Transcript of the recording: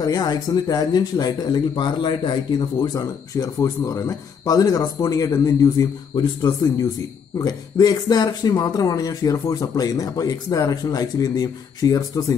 അറിയാം, ആക്സിന് ടാൻജൻഷ്യൽ ആയിട്ട് അല്ലെങ്കിൽ പാരലായിട്ട് ആക്ട് ചെയ്യുന്ന ഫോഴ്സ് ആണ് ഷിയർ ഫോഴ്സ് എന്ന് പറയുന്നത്. അപ്പോൾ അതിന് കറസ്പോണ്ടിങ് ആയിട്ട് എന്ത് ഇൻഡ്യൂസ് ചെയ്യും? ഒരു സ്ട്രെസ് ഇൻഡ്യൂസ് ചെയ്യും. ഓക്കെ, ഇത് എക്സ് ഡയറക്ഷനിൽ മാത്രമാണ് ഞാൻ shear force apply ചെയ്യുന്നത്. അപ്പോൾ എക്സ് ഡയറക്ഷനിൽ ആക്ച്വലി എന്ത് ചെയ്യും? Shear stress.